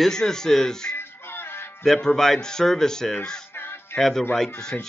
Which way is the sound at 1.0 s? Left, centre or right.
Left.